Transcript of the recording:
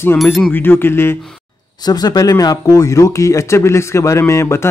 Amazing video के लिए। सबसे पहले मैं आपको हीरो की HF deluxe के बारे में बता।